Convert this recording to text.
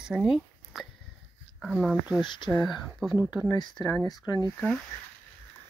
A mám tu ešte po vnútornej strane skleníka.